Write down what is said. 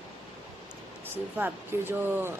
सिर्फ आपके जो।